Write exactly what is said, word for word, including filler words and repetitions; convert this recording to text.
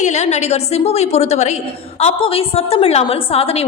நடிகர் சிம்புவை பொறுத்தவரை அப்பவே சத்தமில்லாமல் சாதனை.